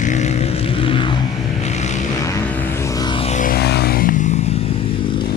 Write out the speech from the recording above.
(no speech)